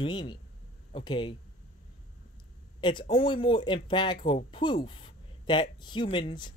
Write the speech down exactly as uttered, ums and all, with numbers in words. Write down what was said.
Dreaming, okay? It's only more emphatic proof that humans